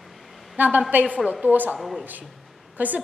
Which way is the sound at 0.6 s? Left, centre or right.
Right.